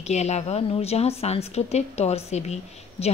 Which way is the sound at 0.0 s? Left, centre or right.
Left.